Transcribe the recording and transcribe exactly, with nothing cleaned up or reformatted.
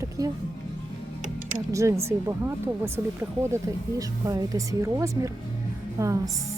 Є. Так, джинсів багато, ви собі приходите і шукаєте свій розмір.